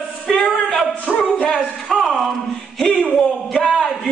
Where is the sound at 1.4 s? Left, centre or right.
Centre.